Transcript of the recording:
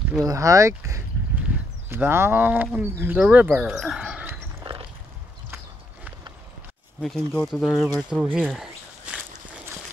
We'll hike down the river. We can go to the river through here.